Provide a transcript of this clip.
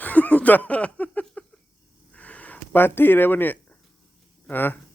ปาร์ตี้อะไรวะเนี่ย ฮะ